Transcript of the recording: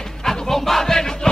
A tu bomba de neutrones.